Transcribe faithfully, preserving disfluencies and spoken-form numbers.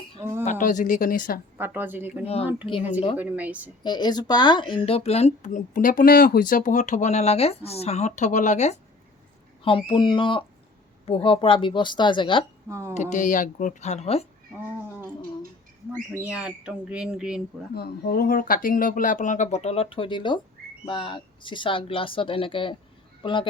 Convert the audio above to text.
পাতৰ জিলিকনি চা। পাতৰ জিলিকনি। ইমান অ, কি সুন্দৰ। ধুনীয়া জিলিকনি মাৰিছে। এই- এইজোপা ইনড'ৰ প্লেণ্ট পোনে পোনে সূৰ্য পোহৰত থ'ব নালাগে, ছাঁত থ'ব লাগে, সম্পূৰ্ণ পোহৰ পৰা ব্যৱস্থা জেগাত। তেতিয়া ইয়াৰ গ্ৰ'থ ভাল হয়। অঁ, ইমান ধুনীয়া, একদম গ্ৰীণ গ্ৰীণ পূৰা। অ, সৰু সৰু কাটিং লৈ পেলাই আপোনালোকে বটলত থৈ দিলেও বা চিচা গ্লাছত এনেকৈ আপোনালোকে।